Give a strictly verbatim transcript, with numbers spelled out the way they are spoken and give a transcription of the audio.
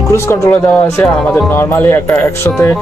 Cruise কন্ট্রোলে দেওয়া আছে। আর আমাদের নর্মালি একটা একশোতে।